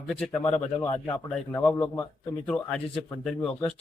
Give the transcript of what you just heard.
સ્વાગત છે તમારા બધાનું આજના આપણા એક નવા બ્લોગમાં. તો મિત્રો, આજે છે 15મી ઓગસ્ટ.